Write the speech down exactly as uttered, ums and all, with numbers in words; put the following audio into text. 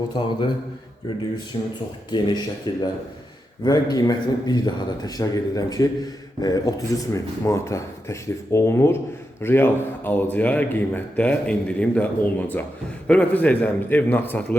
Otağıdır. Gördüyünüz kimi çox geniş şəkildə və qiymətini bir daha da təkrar qeyd edirəm ki, otuz üç min manata təklif olunur. Real alıcıya qiymətdə endirim də olunacaq. Hörmətli izləyicilərimiz, ev nağd satılır.